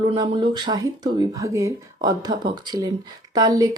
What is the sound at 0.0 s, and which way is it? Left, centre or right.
Speech, right.